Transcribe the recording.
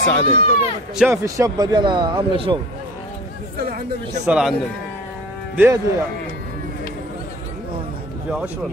عليك. شايف الشبه دي أنا عامله شغل. الصلاة على النبي. الصلاة على النبي. دي فيها 10.